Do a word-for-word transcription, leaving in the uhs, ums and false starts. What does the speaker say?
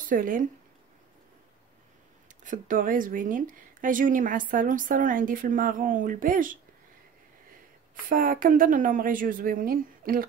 بورسلين في ال doré زوينين، غيجيوني مع الصالون. الصالون عندي في ال marron وال beige، فكنظن انهم غيجيو زويونين.